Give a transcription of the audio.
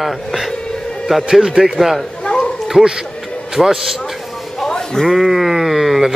Tað tiltikna turt tvøst.